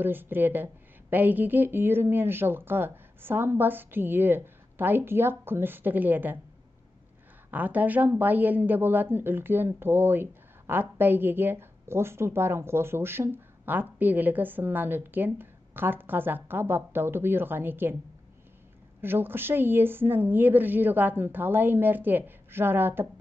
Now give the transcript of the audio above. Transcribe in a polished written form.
Күрестіреді. Бәйгеге үйірімен жылқы, сан бас түйе, тай-тұяқ күміс тігіледі. Атажан бай елінде болатын үлкен той, ат бәйгеге қос тұлпарын қосу үшін атбегілігі сыннан өткен қарт қазаққа баптауды бұйырған екен. Жылқышы иесінің небір жүйрік атын талай мәрте жаратып.